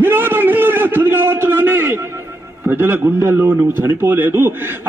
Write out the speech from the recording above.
వినోదం నిన్ను చేస్తుంది కావచ్చు, కానీ ప్రజల గుండెల్లో నువ్వు చనిపోలేదు.